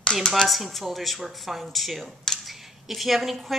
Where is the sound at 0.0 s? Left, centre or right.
Centre.